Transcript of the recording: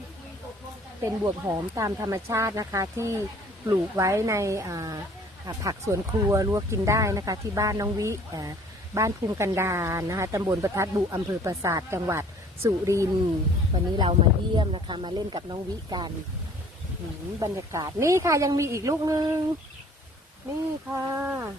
เป็นบวบหอมตามธรรมชาตินะคะ ที่ปลูกไว้ใน ผักสวนครัวลวกกินได้นะคะ ที่บ้านน้องวิ บ้านภูมิกันดารนะคะตำบลประทัดบุอำเภอปราสาทจังหวัดสุรินทร์วันนี้เรามาเยี่ยมนะคะ มาเล่นกับน้องวิกัน บรรยากาศนี่ค่ะยังมีอีกลูกนึง นี่ค่ะ